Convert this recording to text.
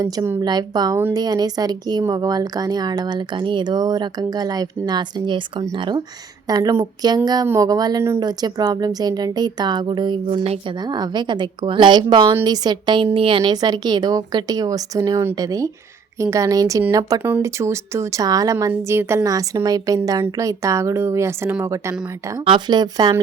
కొంచెం లైఫ్ బాగుంది అనేసరికి మగవాళ్ళు కానీ ఆడవాళ్ళు కానీ ఏదో రకంగా లైఫ్ని నాశనం చేసుకుంటున్నారు. దాంట్లో ముఖ్యంగా మగవాళ్ళ నుండి వచ్చే ప్రాబ్లమ్స్ ఏంటంటే ఈ తాగుడు ఇవి ఉన్నాయి కదా, అవే కదా ఎక్కువ. లైఫ్ బాగుంది సెట్ అయింది అనేసరికి ఏదో ఒకటి వస్తూనే ఉంటుంది. ఇంకా నేను చిన్నప్పటి నుండి చూస్తూ చాలా మంది జీవితాలు నాశనం అయిపోయిన దాంట్లో ఈ తాగుడు వ్యసనం ఒకటి అనమాట. మా ఫ్యామిలీ.